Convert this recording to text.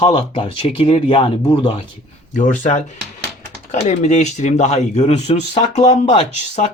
Halatlar çekilir. Yani buradaki görsel. Kalemi değiştireyim, daha iyi görünsün. Saklambaç.